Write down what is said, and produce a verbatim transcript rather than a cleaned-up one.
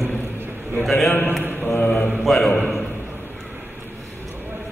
Мелкомян Павел.